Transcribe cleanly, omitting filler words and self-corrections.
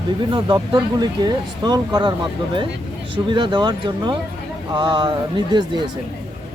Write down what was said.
বিভিন্ন দপ্তরগুলিকে স্থল করার মাধ্যমে সুবিধা দেওয়ার জন্য নির্দেশ দিয়েছেন।